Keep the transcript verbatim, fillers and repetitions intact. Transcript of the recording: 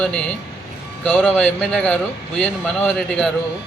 గౌరవ ఎమ్మెల్యే గారు బుయ్యని మనోహర్ రెడ్డి గారు.